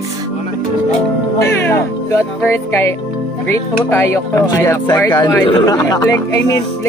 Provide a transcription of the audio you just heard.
So at first kay grateful kayo ko Actually, at second. Like I mean, like